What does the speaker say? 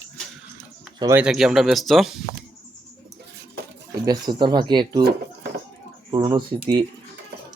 সবাই থাকি আমরা ব্যস্ত। এই ব্যস্ততার ফাঁকে একটু পুরনো স্মৃতি।